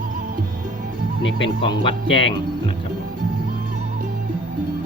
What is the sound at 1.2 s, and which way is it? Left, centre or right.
Speech, left.